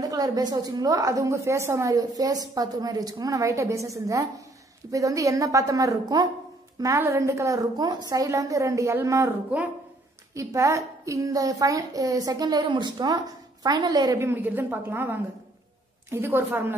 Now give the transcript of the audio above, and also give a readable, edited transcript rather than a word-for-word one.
எந்த கலர் பேஸாக வச்சிங்களோ அது உங்கள் ஃபேஸாக மாதிரி, ஃபேஸ் பார்த்த மாதிரி வச்சுக்கோங்க. நான் ஒயிட்டை பேஸாக செஞ்சேன். இப்போ இது வந்து என்ன பார்த்த மாதிரி இருக்கும், மேலே ரெண்டு கலர் இருக்கும், சைடில் வந்து ரெண்டு எல் மாதிரி இருக்கும். இப்போ இந்த செகண்ட் லேயரும் முடிச்சிட்டோம். ஃபைனல் லேயர் எப்படி முடிக்கிறதுன்னு பார்க்கலாம் வாங்க. இதுக்கு ஒரு ஃபார்முலா.